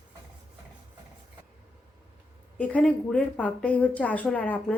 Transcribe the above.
এখানে গুড়ের পাকটাই হচ্ছে আসল। আর আপনার